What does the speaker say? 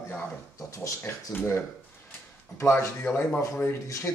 Ja, maar dat was echt een plaatje die alleen maar vanwege die.